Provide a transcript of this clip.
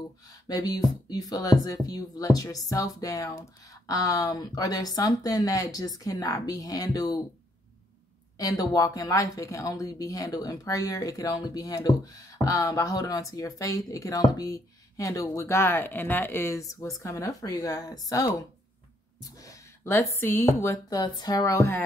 Maybe you feel as if you've let yourself down, or there's something that just cannot be handled in the walk in life. It can only be handled in prayer. It could only be handled by holding on to your faith. It could only be handled with God. And that is what's coming up for you guys. So let's see what the tarot has.